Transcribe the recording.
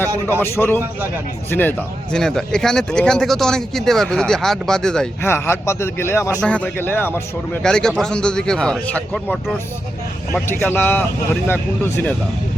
কুণ্ড আমার শোরুম ঝিনাইদহ। ঝিনাইদহ। এখান থেকেও তো অনেকে কিনতে পারবে যদি হাট বাদে যায়। হ্যাঁ, হাট বাদে গেলে আমার শোরুমে গেলে আমার শোরুমে গাড়িকে পছন্দ যদি কেউ করে। স্বাক্ষর মোটরস, আমার ঠিকানা হরিণাকুণ্ড ঝিনাইদহ।